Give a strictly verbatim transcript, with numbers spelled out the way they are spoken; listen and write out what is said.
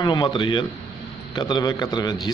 Le matériel quatre-vingts quatre-vingt-dix.